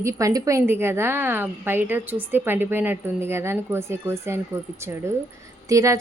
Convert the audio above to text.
ఇది పండిపోయింది కదా, బయట చూస్తే పండిపోయినట్టుంది కదా అని కోసే కోసే అని కోపించాడు. తీరా.